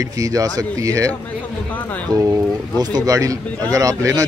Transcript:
की जा सकती है। तो दोस्तों गाड़ी अगर आप लेना।